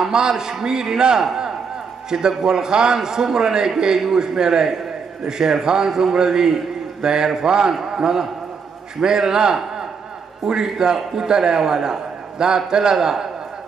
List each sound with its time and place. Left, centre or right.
0.1 s a man's voice: right